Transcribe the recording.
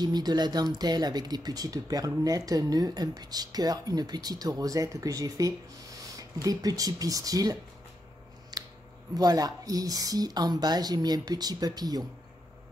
J'ai mis de la dentelle avec des petites perlounettes, un nœud, un petit cœur, une petite rosette que j'ai fait, des petits pistils. Voilà, et ici en bas, j'ai mis un petit papillon.